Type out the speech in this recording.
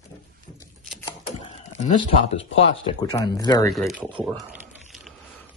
And this top is plastic, which I'm very grateful for.